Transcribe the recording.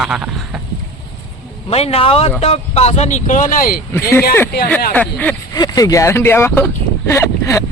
મય ના હોત તો પાછો નીકળો નહીં, એ ગેરંટી અમે આપીએ. ગેરંટી આપો.